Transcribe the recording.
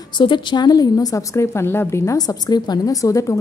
So that சேனலை இன்னும் subscribe பண்ணல அப்படின்னா சப்ஸ்கிரைப் பண்ணுங்கள். So that